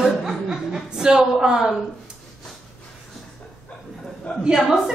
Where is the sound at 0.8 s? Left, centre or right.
Centre.